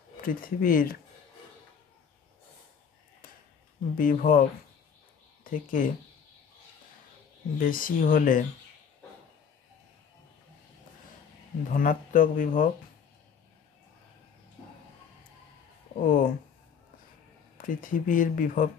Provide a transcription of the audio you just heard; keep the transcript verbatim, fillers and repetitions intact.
পৃথিবীর বিভব থেকে বেশি হলে ধনাত্মক বিভব ও পৃথিবীর বিভব।